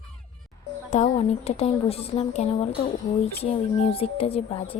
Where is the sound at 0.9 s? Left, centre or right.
Left.